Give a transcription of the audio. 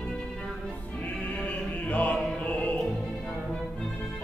Sibilando.